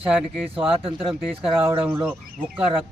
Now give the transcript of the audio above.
దేశానికి స్వాతంత్రం తీసుకురావడంలో ఒక్క.